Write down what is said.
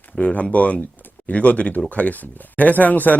한번 읽어드리도록 하겠습니다. 세상.